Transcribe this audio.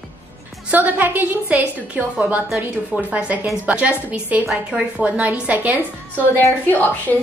So the packaging says to cure for about 30 to 45 seconds, but just to be safe, I cure it for 90 seconds. So there are a few options.